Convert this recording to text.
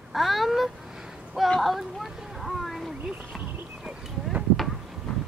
Well, I was working on this piece right here.